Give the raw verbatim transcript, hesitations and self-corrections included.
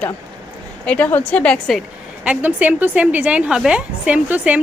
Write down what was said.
এটা হচ্ছে back side, একদম same to same design হবে, same to same.